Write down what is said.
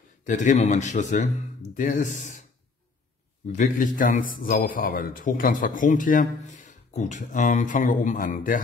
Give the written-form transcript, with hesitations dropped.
Der Drehmomentschlüssel, der ist wirklich ganz sauber verarbeitet. Hochglanz verchromt hier. Gut, fangen wir oben an. Der